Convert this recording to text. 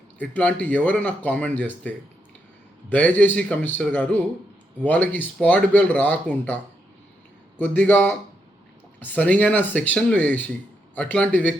ఇట్లాంటి ఎవరైనా కామెంట్ చేస్తే దయచేసి కమిషనర్ గారు వాళ్ళకి స్పాట్ బెయిల్ రాకుండా కొద్దిగా సరిగైన సెక్షన్లు వేసి అట్లాంటి వ్యక్తి.